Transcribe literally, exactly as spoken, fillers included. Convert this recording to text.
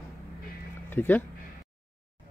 ठीक है।